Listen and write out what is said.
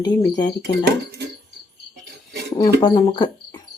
വിചാരിക്കണ്ട. അപ്പോൾ നമുക്ക്.